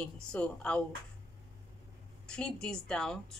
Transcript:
So I'll clip this down to